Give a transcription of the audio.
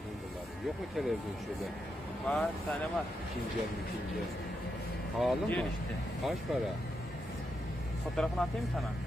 Yok mu televizyon şöyle? Var, bir tane var. İkinci el, ikinci el. Pahalı mı? İkinci el işte. Kaç para? Fotoğrafını atayım mı sana?